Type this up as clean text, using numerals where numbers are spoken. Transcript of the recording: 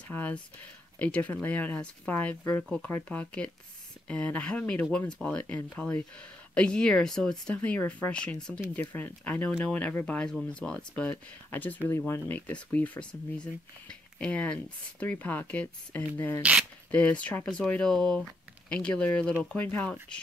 Has a different layout. It has 5 vertical card pockets, and I haven't made a woman's wallet in probably a year, so it's definitely refreshing, something different. I know no one ever buys women's wallets, but I just really wanted to make this weave for some reason. And 3 pockets, and then this trapezoidal angular little coin pouch.